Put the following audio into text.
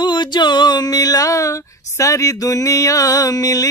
जो मिला सारी दुनिया मिली।